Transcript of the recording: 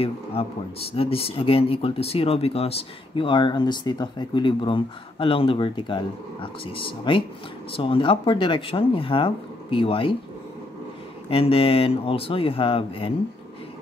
Upwards. That is again equal to 0 because you are on the state of equilibrium along the vertical axis. Okay, so on the upward direction you have Py, and then also you have N.